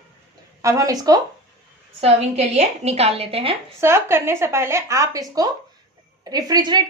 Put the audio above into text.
अब हम इसको सर्विंग के लिए निकाल लेते हैं। सर्व करने से पहले आप इसको रिफ्रिजरेट